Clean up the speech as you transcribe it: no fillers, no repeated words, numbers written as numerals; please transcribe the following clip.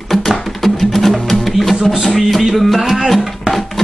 Ils ont suivi le mal.